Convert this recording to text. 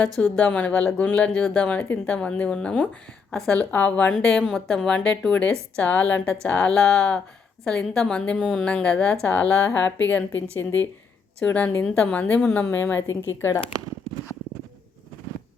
చూద్దామని, వాళ్ళ గుండ్లను చూద్దామని అయితే ఇంతమంది ఉన్నాము. అసలు ఆ వన్ డే మొత్తం, 1 డే 2 డేస్ చాలా అంటే చాలా, అసలు ఇంతమంది ఉన్నాం కదా, చాలా హ్యాపీగా అనిపించింది. చూడండి ఇంతమంది ఉన్నాం మేమైతే ఇంక ఇక్కడ.